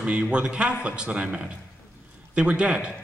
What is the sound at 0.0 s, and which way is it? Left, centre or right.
A man's voice, centre.